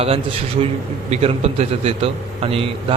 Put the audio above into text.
बागांचं सुशोभीकरण पण त्याच्यात येतं आणि 10.